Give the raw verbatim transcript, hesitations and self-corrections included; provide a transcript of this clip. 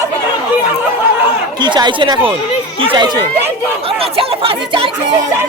কি চাইছেন এখন? কি চাইছেন? আমরা ছেলে ফাঁসি চাইছি।